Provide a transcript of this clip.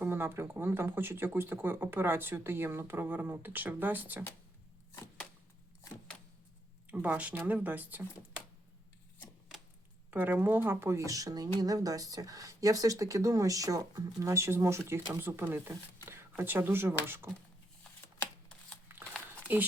Напрямку. Вони там хочуть якусь таку операцію таємну провернути. Чи вдасться? Башня, не вдасться. Перемога, повішений. Ні, не вдасться. Я все ж таки думаю, що наші зможуть їх там зупинити. Хоча дуже важко. І